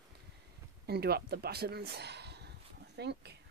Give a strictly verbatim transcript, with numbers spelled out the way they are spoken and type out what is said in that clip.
And do up the buttons, I think.